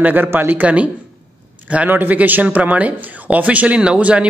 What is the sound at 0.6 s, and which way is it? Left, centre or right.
Speech, right.